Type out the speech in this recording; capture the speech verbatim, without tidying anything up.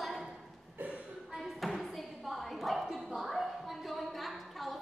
I just came to say goodbye. What? Goodbye? I'm going back to California.